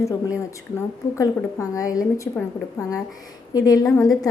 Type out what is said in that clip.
ரூம்லேயும் வச்சுக்கணும். பூக்கள் கொடுப்பாங்க, எலுமிச்சை பழம் கொடுப்பாங்க. இதெல்லாம் வந்து.